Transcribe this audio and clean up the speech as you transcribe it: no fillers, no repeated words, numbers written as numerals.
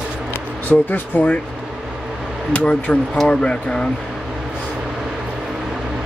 So at this point, you can go ahead and turn the power back on.